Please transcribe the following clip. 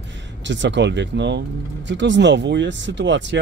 czy cokolwiek. No, tylko znowu jest sytuacja.